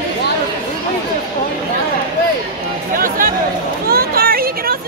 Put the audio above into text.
Full car, you can also